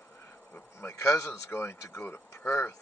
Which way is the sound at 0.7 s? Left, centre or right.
Left.